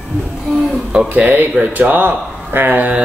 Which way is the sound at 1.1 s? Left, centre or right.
Right.